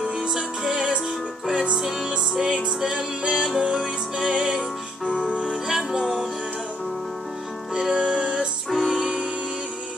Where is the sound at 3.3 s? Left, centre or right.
Centre.